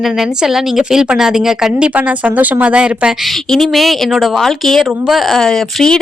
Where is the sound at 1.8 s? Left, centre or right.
Right.